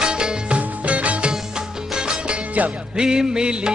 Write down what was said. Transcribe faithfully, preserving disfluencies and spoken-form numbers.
जब भी मिली।